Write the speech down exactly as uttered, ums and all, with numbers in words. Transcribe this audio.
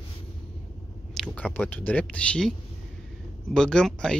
Cu capătul drept și băgăm aici.